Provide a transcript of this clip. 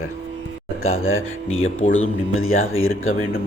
அதற்காக நீ எப்பொழுதும் நிம்மதியாக இருக்க வேண்டும்.